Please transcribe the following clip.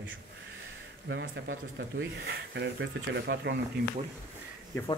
Avem astea patru statui care reprezintă cele patru anotimpuri. E foarte